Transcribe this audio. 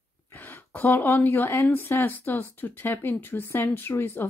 Call on your ancestors to tap into centuries of